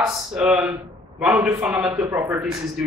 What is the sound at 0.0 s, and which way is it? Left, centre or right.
A man's voice, centre.